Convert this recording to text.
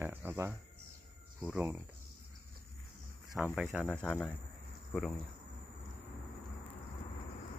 Apa burung itu. Sampai sana-sana burungnya.